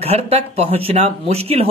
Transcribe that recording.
घर तक पहुंचना मुश्किल हो।